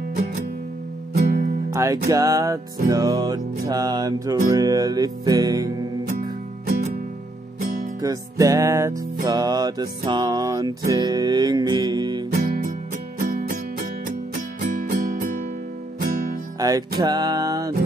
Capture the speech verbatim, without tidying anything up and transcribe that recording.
I got no time to really think, 'cause that thought is haunting me. I can't.